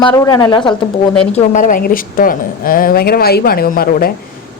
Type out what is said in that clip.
ഇവന്മാരുടെ കൂടെയാണ് എല്ലാ സ്ഥലത്തും പോകുന്നത്. എനിക്ക് ഇവന്മാരെ ഭയങ്കര ഇഷ്ടമാണ്, ഭയങ്കര വൈബാണ് ഇവന്മാരുടെ കൂടെ.